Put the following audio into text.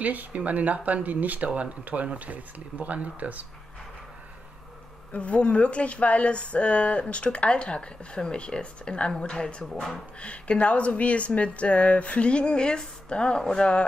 Wie meine Nachbarn, die nicht dauernd in tollen Hotels leben. Woran liegt das? Womöglich, weil es ein Stück Alltag für mich ist, in einem Hotel zu wohnen. Genauso wie es mit Fliegen ist, ne, oder